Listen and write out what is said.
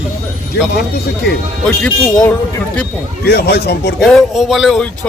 যে মারতো সে কে? ওই টিপু, ও টিপু। কে হয় সম্পর্কে? ও বলে ওই।